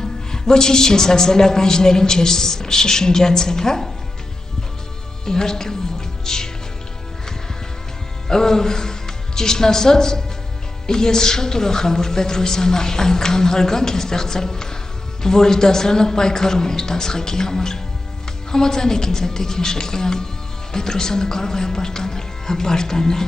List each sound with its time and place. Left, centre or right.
0.3 s a woman's voice: left
5.2 s a woman's voice: centre
8.3 s a woman's voice: centre